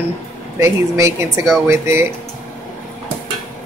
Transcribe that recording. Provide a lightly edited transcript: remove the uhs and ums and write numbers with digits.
That he's making to go with it.